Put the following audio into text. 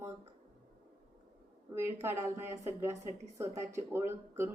मग वेळ काढाल ना या सगळ्यासाठी, स्वतःची ओळख करून.